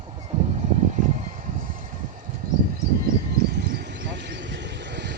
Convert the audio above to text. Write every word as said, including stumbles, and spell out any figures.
ఒకసారి.